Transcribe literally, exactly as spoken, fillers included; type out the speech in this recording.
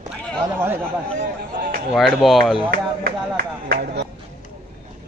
Wide ball.